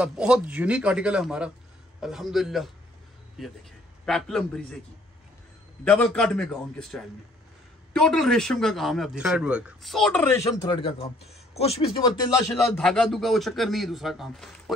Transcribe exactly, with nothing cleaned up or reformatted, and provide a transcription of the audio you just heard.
बहुत unique article है हमारा अल्हम्दुलिल्लाह। ये देखिए पेप्लम ब्रीजे की डबल कट में गाउन के स्टाइल में टोटल रेशम का काम है। आप देख thread work, total रेशम थ्रेड का काम, कुछ भी इसके बाद तिल्ला शिला धागा दुगा वो चक्कर नहीं है दूसरा काम। और।